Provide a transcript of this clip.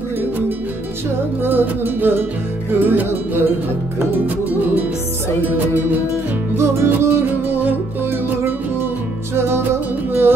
Cananına rüyalar hakkın kulu sayılır mı? Doyulur mu, doyulur mu canana?